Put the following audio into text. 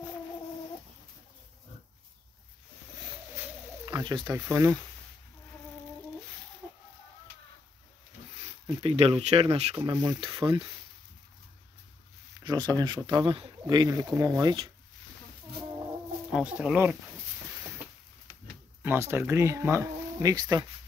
Acesta e fânul. Un pic de lucernă și cu mai mult fân. Jos avem și o tavă. Găinile cu ouă aici. Australorp. Master gri, mixtă.